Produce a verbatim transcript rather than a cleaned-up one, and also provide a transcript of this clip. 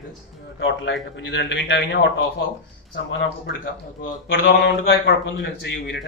ടോട്ടലായിട്ട്. അപ്പോൾ ഇത് രണ്ട് മിനിറ്റ് കഴിഞ്ഞാൽ ഓട്ടോ ഓഫ് ആവും സംഭവം. നമുക്ക് എടുക്കാം. അപ്പോൾ ഇപ്പോൾ തുറന്നുകൊണ്ട് കുഴപ്പമൊന്നുമില്ല. വെച്ചാൽ യു വിയിലിട്ട്.